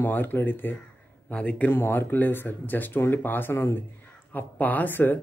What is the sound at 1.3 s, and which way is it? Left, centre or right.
Speech, centre.